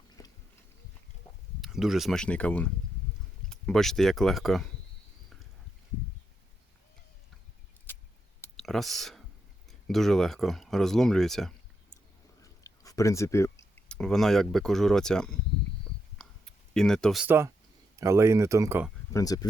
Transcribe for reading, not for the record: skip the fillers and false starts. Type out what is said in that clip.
Дуже смачний кавун. Бачите, як легко. Раз. Дуже легко розломлюється. В принципі, вона якби кожура ця і не товста, але і не тонка. В принципі,